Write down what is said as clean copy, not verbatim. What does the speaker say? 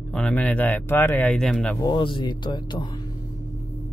Ona mene daje pare, ja idem na voz i to je to.